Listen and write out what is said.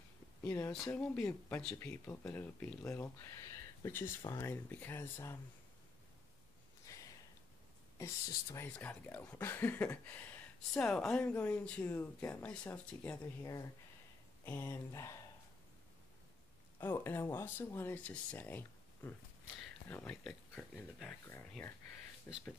You know, so it won't be a bunch of people, but it'll be little, which is fine because it's just the way it's got to go. So I'm going to get myself together here, and oh, and I also wanted to say, I don't like the curtain in the background here. Let's put